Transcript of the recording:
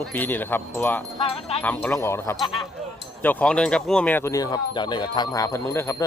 ปีนี่แหละครับเพราะว่า หำกำลังออกนะครับ เจ้าของเดินกับงัวแม่ตัวนี้นะครับอยากได้ก็ทักมาหาเพิ่นมึงเด้อครับเด้อ